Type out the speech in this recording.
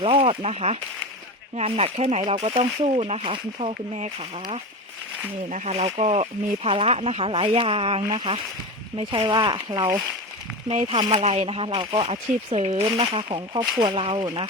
รอดนะคะ งานหนักแค่ไหนเราก็ต้องสู้นะคะ คุณพ่อคุณแม่ค่ะ นี่นะคะ เราก็มีภาระนะคะ หลายอย่างนะคะ ไม่ใช่ว่าเรา ไม่ทำอะไรนะคะ เราก็อาชีพเสริมนะคะ ของครอบครัวเรานะ